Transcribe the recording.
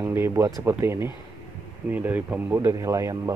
Yang dibuat seperti ini. Ini dari bambu, dari helaian bambu.